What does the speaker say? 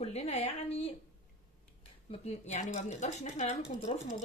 كلنا يعني ما بنقدرش ان إحنا نعمل control في موضوع.